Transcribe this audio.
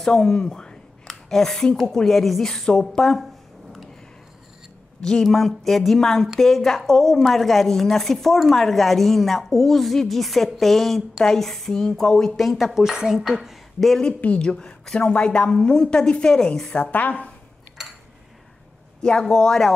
São 5 colheres de sopa de manteiga ou margarina. Se for margarina, use de 75 a 80% de lipídio, senão vai dar muita diferença, tá? E agora,